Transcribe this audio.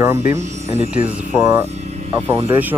Ground beam, and it is for a foundation.